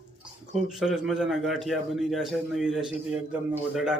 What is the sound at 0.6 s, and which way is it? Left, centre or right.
A man's voice, centre.